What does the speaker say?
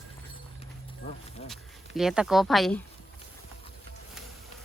เหลือแต่กอไผ่